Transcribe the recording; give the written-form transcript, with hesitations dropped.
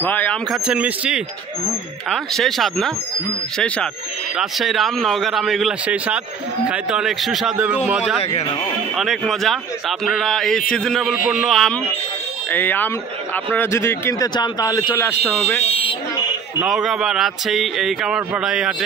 ভাই আম খাচ্ছেন মিষ্টি? হ্যাঁ, সেই স্বাদ না? সেই স্বাদ। রাজশাহীর আম, নওগাঁর আম, এগুলা সেই স্বাদ, খাইতে অনেক সুস্বাদু এবং মজা, অনেক মজা। তা আপনারা এই সিজনেবল পণ্য আম, এই আম আপনারা যদি কিনতে চান তাহলে চলে আসতে হবে নওগাঁ বা রাজশাহী এই কামারপাড়া এই হাটে।